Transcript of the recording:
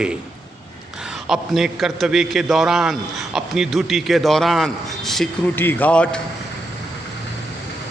अपने कर्तव्य के दौरान, अपनी ड्यूटी के दौरान सिक्योरिटी गार्ड।